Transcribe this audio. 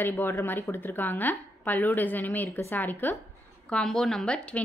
Border மாதிரி கொடுத்துருக்காங்க. பல்லு டிசைனுமே இருக்குது சாரிக்கு. Combo number.